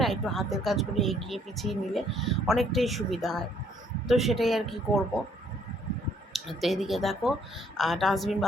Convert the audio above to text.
একটু হাতের কাজগুলো এগিয়ে পিছিয়ে নিলে অনেকটাই সুবিধা হয়। তো সেটাই আর কি করব। তো এদিকে দেখো ডাস্টবিন।